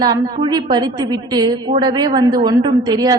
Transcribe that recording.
குழி பறித்துவிட்டு கூடவே வந்து ஒன்றும் தெரியாத.